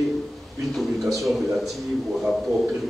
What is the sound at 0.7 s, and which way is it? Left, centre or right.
Speech, centre.